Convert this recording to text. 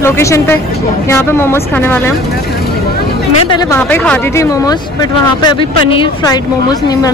Location पे, यहाँ पे मोमोज खाने वाले हैं। मैं पहले वहाँ पे खाती थी मोमोज, बट वहाँ पे अभी पनीर फ्राइड मोमोज नहीं मिल।